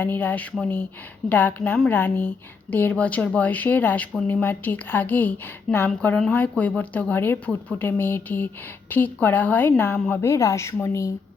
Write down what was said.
রাসমণি, ডাক নাম রানী। 1.5 বছর বয়সে রাস পূর্ণিমার ঠিক আগেই নামকরণ হয় কৈবর্ত ঘরের ফুটফুটে মেয়েটির। ঠিক করা হয় নাম হবে রাসমণি।